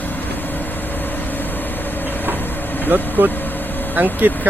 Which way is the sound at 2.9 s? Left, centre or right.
Right.